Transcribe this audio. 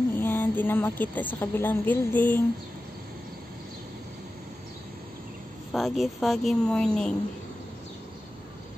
Ayan, di na makita sa kabilang building. Foggy, foggy morning.